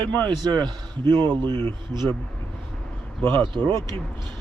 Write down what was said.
Займаюся віолою вже багато років.